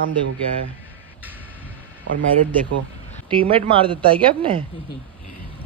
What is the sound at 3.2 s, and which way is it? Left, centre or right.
A woman's voice, centre.